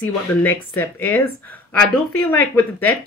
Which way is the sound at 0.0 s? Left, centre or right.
Centre.